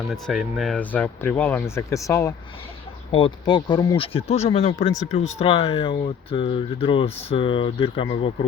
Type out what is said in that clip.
Не запрівала, не закисала. От, по кормушці теж мене, в принципі, устраює. От, відро з дирками вокруг.